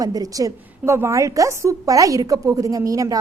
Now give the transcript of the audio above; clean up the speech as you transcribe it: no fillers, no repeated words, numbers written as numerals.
வந்துருச்சு. உங்க வாழ்க்கை சூப்பரா இருக்க போகுதுங்க மீனம்.